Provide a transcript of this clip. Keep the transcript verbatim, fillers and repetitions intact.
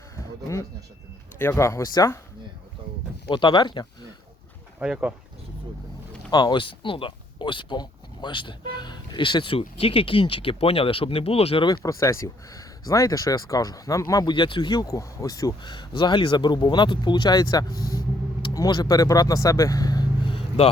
А от верхня ще ти не Яка? Ось ця? Ні, ота о, Ота верхня? Ні. А яка? Сюцюйка. А, ось, ну да. Ось, пом- бачите. І ще цю. Тільки кінчики, поняли, щоб не було жирових процесів. Знаєте, що я скажу? Нам, мабуть, я цю гілку, ось цю, взагалі заберу, бо вона тут, виходить, може перебрати на себе. Да.